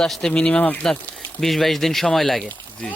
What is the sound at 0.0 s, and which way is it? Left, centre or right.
Speech, centre.